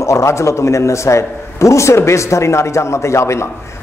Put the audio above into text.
রাজলাতু মিনান নিসায়ে, পুরুষের বেশধারী নারী জান্নাতে যাবে না।